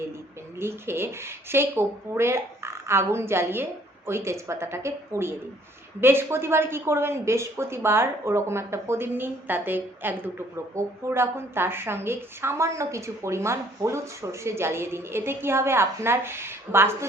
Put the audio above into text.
লিখবেন। লিখে সেই কর্পূরের আগুন জ্বালিয়ে ওই তেজপাতাটাকে পুড়িয়ে দিন। বৃহস্পতিবার কি করবেন? বৃহস্পতিবার ওরকম একটা প্রদীপ নিন, তাতে এক দু টুকরো কর্পূর রাখুন, তার সঙ্গে সামান্য কিছু পরিমাণ হলুদ সর্ষে জ্বালিয়ে দিন। এতে কি হবে? আপনার বাস্তু